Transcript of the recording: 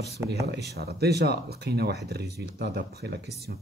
ندرسو ليها الإشارة. Déjà لقينا واحد ال résultat d'après la question.